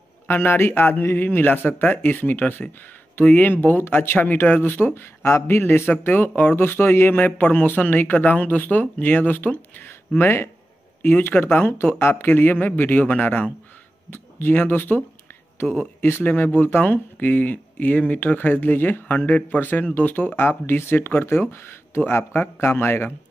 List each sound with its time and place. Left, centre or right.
0.3 s speech: left
3.8 s speech: left
9.8 s speech: left
11.0 s speech: left
12.3 s speech: left
14.1 s speech: left
16.0 s speech: left
16.7 s speech: left